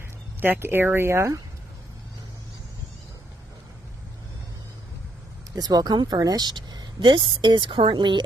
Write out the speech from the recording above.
Deck area. This will come furnished. This is currently